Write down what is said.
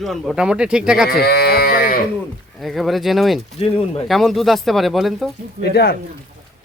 মোটামুটি ঠিকঠাক আছে, একেবারে জেনুইন। জেনুইন ভাই। কেমন দুধ আসতে পারে বলেন তো? এটার?